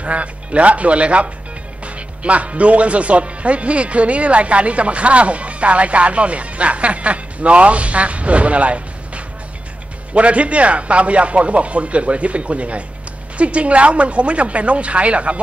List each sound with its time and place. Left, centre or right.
0.0 s speech: right